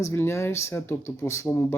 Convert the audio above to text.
Звільняєшся, тобто по своєму.